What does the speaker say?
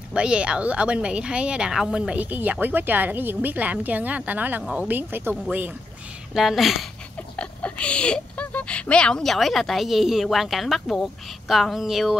Bởi vì ở bên Mỹ thấy đàn ông bên Mỹ cái giỏi quá trời, là cái gì cũng biết làm hết trơn á. Người ta nói là ngộ biến phải tùng quyền, nên mấy ổng giỏi là tại vì hoàn cảnh bắt buộc. Còn nhiều.